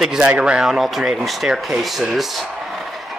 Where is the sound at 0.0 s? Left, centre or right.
Centre.